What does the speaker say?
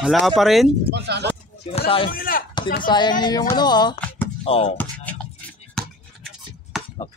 Wala pa rin. Sinasayang niyo yung ano ah. Oh.